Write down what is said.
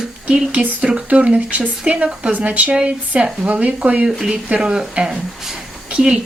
Кількість структурних частинок позначається великою літерою N.